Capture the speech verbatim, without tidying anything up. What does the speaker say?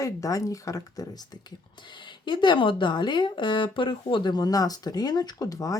Дані характеристики. Йдемо далі, е, переходимо на сторіночку.